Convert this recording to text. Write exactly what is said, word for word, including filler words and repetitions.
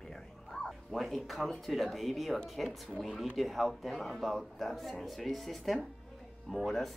When it comes to the baby or kids, we need to help them about the sensory system, motor.